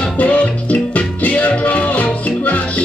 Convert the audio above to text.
Put their rose crash.